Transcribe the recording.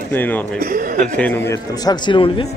42 2100 درهم. شحال قلتي لهم البيع؟